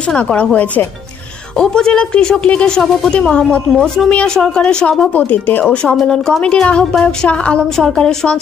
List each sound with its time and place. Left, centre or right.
0.1 s a woman's voice: left
5.1 s speech: left
6.0 s a woman's voice: centre
7.7 s a woman's voice: centre